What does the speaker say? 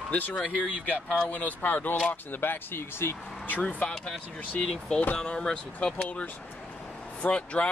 This one right here, you've got power windows, power door locks. In the back seat, you can see true 5-passenger seating, fold down armrests with cup holders. Front driver.